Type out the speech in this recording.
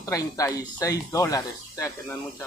36 dólares, o sea que no es mucha.